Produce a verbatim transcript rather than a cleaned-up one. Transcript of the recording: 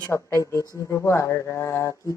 সবটাই দেখিয়ে দেবো। আর কি।